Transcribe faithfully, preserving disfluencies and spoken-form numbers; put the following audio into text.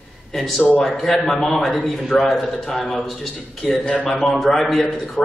And so I had my mom, I didn't even drive at the time, I was just a kid, had my mom drive me up to the